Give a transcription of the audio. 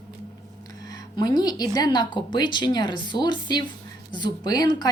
Мені йде накопичення ресурсів, зупинка.